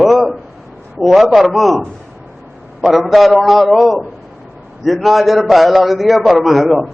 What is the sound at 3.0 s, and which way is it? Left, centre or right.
A man's voice, centre.